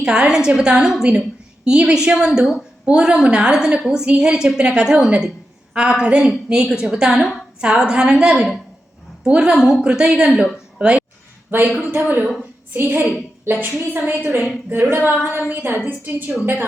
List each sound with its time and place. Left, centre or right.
0.0 s a woman's voice: centre
11.5 s a woman's voice: right